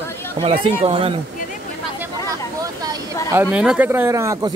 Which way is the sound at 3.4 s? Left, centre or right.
Centre.